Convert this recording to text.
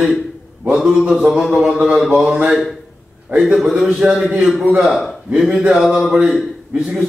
బంధువులతో సంబంధ బాంధవ్యాలు బాగున్నాయి. అయితే ప్రతి విషయానికి ఎక్కువగా మీ మీదే ఆధారపడి విసిగి.